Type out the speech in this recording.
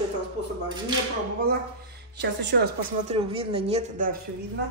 Этого способа не пробовала. Сейчас еще раз посмотрю, видно, нет, да, все видно.